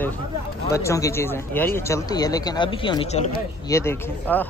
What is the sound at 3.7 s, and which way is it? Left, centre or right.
Speech, centre.